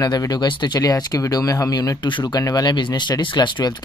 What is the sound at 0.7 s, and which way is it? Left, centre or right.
Speech, left.